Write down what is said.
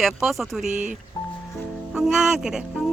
예뻐서 둘이. 형아 그래.